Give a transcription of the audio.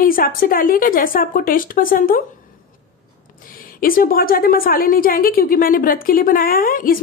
हिसाब से डालिएगा, जैसा आपको टेस्ट पसंद हो। इसमें बहुत ज्यादा मसाले नहीं जाएंगे क्योंकि मैंने व्रत के लिए बनाया है।